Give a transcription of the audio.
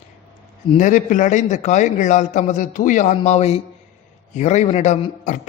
நெருப்பில் அடைந்த காயங்களால் தமது தூய ஆன்மாவை இறைவனிடம்.